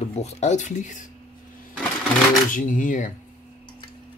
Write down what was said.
De bocht uitvliegt. We zien hier.